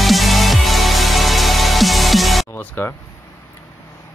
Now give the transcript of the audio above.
নমস্কাৰ।